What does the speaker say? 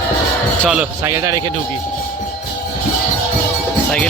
চলো সাইকেলটা রেখে ঢুকি। সাইকেল।